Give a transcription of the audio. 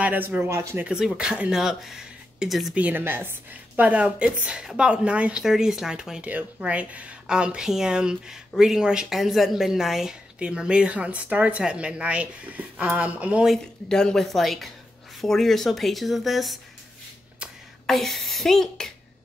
As we were watching it, because we were cutting up, it just being a mess. But it's about 9:30, it's 9:22, right? PM, Reading Rush ends at midnight. The Mermaidathon starts at midnight. I'm only done with like 40 or so pages of this. I think